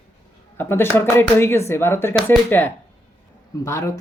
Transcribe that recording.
আপনাদের সরকার এটা হয়ে গেছে, ভারতের কাছে এটা। ভারত।